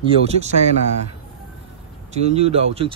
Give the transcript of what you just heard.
Nhiều chiếc xe là chứ như đầu chương.